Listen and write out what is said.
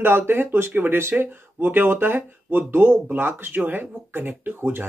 डालते हैं तो इसकी वजह से वो क्या होता है, वो दो ब्लॉक्स जो है वो कनेक्ट हो जाते।